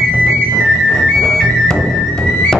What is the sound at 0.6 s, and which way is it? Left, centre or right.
Music, centre.